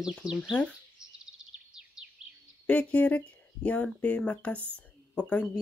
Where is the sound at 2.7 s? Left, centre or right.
Centre.